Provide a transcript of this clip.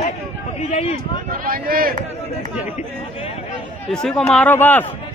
इसी को मारो बस।